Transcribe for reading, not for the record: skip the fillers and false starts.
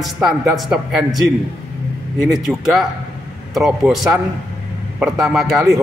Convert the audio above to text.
Standar stop engine. Ini juga terobosan pertama kali.